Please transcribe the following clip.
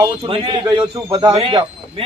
આવું છું, નીકળી ગયો છું, બધા આવી જાઓ.